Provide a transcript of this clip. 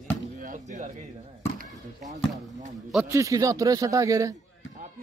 25 की जा 63 आ गए रे।